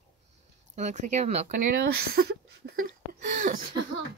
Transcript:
It looks like you have milk on your nose.